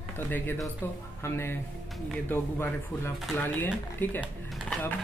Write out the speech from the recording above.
तो देखिए दोस्तों, हमने ये दो गुब्बारे फुला लिए हैं, ठीक है। अब।